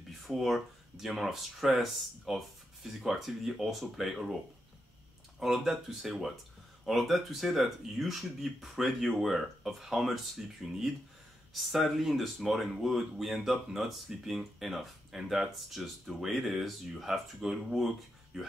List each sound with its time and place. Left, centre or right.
0.3 s speech: centre
5.4 s speech: centre